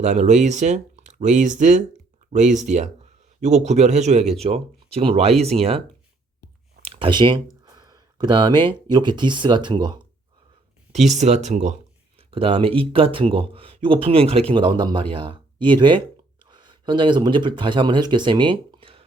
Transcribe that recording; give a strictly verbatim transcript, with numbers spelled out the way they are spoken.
다음에 raise, raised, raised야. 이거 구별해줘야겠죠. 지금 rising이야. 다시. 그 다음에 이렇게 this 같은 거, this 같은 거, 그 다음에 it 같은 거. 이거 분명히 가리킨 거 나온단 말이야. 이해돼? 현장에서 문제 풀 때 다시 한번 해줄게, 쌤이.